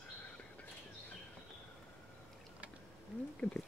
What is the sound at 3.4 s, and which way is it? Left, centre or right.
Speech, centre.